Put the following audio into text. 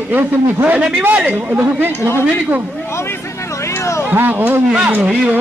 Es el mejor. ¡El de mi vale! ¿El ojo qué? ¿El ojo biónico? Obis en el oído. Ah, Obi en el oído.